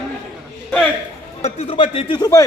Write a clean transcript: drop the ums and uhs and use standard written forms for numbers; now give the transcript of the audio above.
32 रुपये, 33 रुपये.